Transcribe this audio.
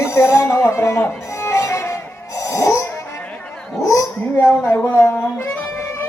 13 9 18 9. ಇವು ಯಾವ ನಾಯಿಗಳ?